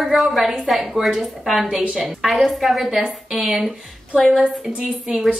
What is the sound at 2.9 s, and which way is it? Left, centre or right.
Speech, centre.